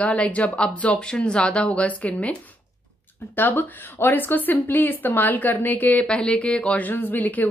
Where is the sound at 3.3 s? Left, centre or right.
Left.